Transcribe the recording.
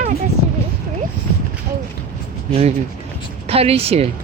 여기 탈의실.